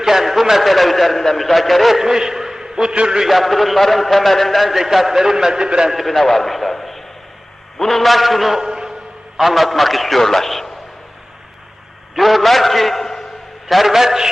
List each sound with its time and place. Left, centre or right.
0.0 s a man's voice: centre
2.0 s a man's voice: centre
3.2 s a man's voice: centre
4.7 s a man's voice: centre; by 5.9 s right
5.9 s a man's voice: centre
8.5 s a sound: centre
9.4 s a man's voice: centre
12.1 s a man's voice: centre
13.7 s a man's voice: centre